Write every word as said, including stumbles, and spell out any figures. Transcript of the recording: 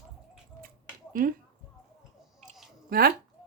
Hmm? Ha?